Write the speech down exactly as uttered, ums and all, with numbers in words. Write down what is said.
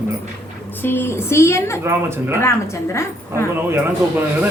Shri C N Ramachandra. Ramachandra. ಹಾಗೂ ನಾವು ಯಲಹಂಕ ಉಪನಗರದ.